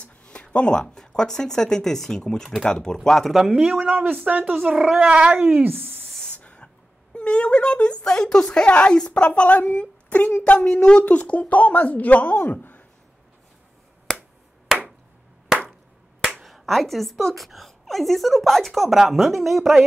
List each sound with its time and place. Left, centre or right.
0.0 s speech: left; by 3.3 s centre
3.7 s speech: right
4.7 s speech: centre
5.0 s dog: right
5.4 s speech: right
6.2 s a sound: left
7.2 s speech: left
8.6 s speech: left
16.2 s finger snapping: centre
16.4 s a woman's voice: centre